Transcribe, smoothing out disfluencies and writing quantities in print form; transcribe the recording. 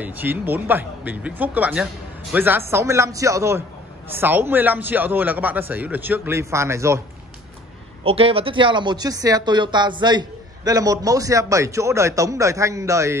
7947 Bình Vĩnh Phúc các bạn nhé. Với giá 65 triệu thôi. 65 triệu thôi là các bạn đã sở hữu được chiếc Lifan này rồi. Ok, và tiếp theo là một chiếc xe Toyota Dây. Đây là một mẫu xe 7 chỗ đời tống, đời thanh, đời.